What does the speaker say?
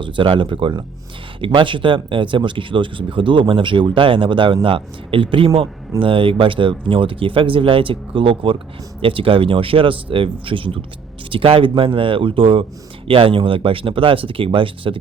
Це реально прикольно. Як бачите, це морське чудовисько собі ходило, в мене вже є ульта, я нападаю на Ель Прімо. Як бачите, в нього такий ефект з'являється, як Clockwork. Я втікаю від нього ще раз, щось він тут втікає від мене ультою. Я на нього, як бачите, нападаю, все-таки, як бачите, все-таки.